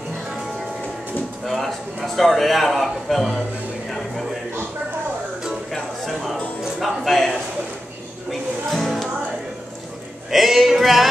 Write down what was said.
So I started out a cappella, and then we kind of go into kind of semi, not fast, but medium. Hey,